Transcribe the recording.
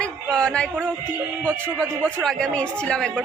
নাই করে হোক 3 বছর বা 2 বছর আগে আমি এসেছিলাম একবার।